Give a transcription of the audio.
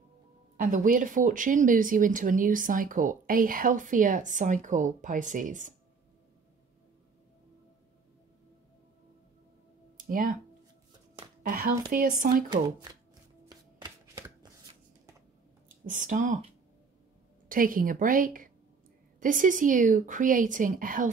And the Wheel of Fortune moves you into a new cycle, a healthier cycle, Pisces. Yeah, a healthier cycle. The Star. Taking a break. This is you creating a healthy